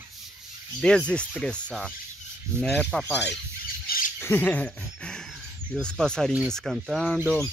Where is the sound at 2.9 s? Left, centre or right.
Centre.